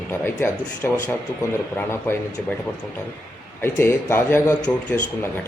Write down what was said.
అయితే అదృష్టవశాత్తు కొందరు ప్రాణాపాయం నుంచి బయటపడుతుంటారు. అయితే తాజాగా చోటు చేసుకున్న ఘటన.